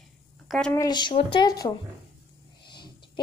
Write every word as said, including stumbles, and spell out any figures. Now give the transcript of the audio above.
Покормились вот эту.